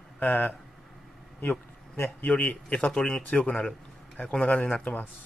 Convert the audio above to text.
より餌取りに強くなる。はい、こんな感じになってます。